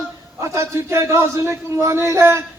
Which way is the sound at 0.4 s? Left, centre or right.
Right.